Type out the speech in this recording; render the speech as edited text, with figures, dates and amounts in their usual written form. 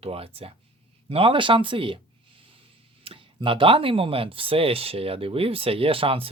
Ситуація. Ну, але шанси є. На даний момент все ще я дивився, є шанси.